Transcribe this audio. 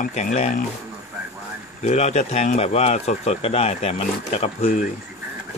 แข็งแรง หรือเราจะแทงแบบว่าสดๆก็ได้แต่มันจะกระพือ